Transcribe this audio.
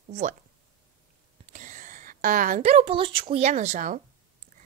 Вот. На первую полосочку я нажал.